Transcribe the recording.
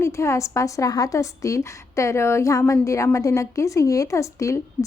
इथे आसपास राहत असतील तर ह्या मंदिरामध्ये नक्कीच येत असतील.